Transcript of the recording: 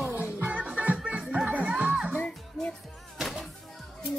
Нет.